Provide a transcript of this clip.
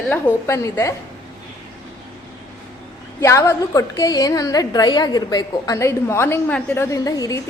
ಎಲ್ಲ ಓಪನ್ ಇದೆ. ಯಾವಾಗಲೂ ಕೊಟ್ಟಿಗೆ ಏನಂದರೆ ಡ್ರೈ ಆಗಿರಬೇಕು. ಅಂದರೆ ಇದು ಮಾರ್ನಿಂಗ್ ಮಾಡ್ತಿರೋದ್ರಿಂದ ಈ ರೀತಿ.